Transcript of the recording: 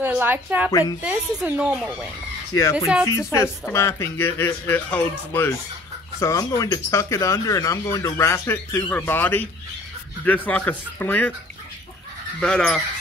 Like that, but this is a normal wing. Yeah, when she's just flapping, it holds loose. So I'm going to tuck it under and I'm going to wrap it to her body just like a splint. But